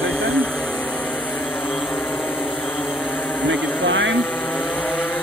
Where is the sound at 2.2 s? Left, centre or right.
Left.